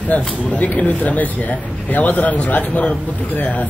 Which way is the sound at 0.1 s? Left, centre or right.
Left.